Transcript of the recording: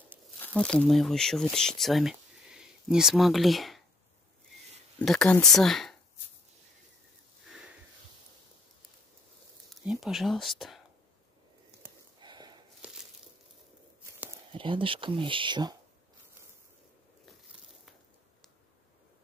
Вот он, мы его еще вытащить с вами не смогли до конца. И, пожалуйста, рядышком еще.